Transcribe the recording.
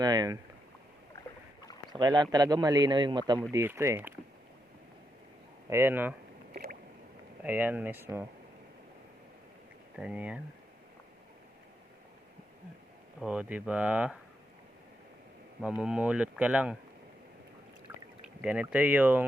Na yun. So kailangan talaga malinaw yung mata mo dito eh. Ayan oh. Ayan mismo. Kita niyo yan? Oh, di ba? Mamumulot ka lang. Ganito yung